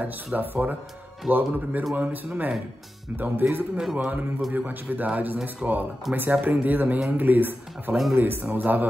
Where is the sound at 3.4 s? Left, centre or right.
Right.